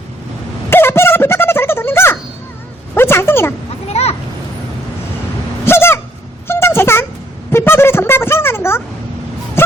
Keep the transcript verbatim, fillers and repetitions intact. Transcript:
그 옆에다가 불법 건물 저렇게 놓는 거 옳지 않습니다. 맞습니다. 해결, 행정재산 불법으로 점거하고 사용하는 거.